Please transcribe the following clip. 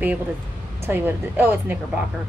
Be able to tell you what it is. Oh, it's Knickerbocker.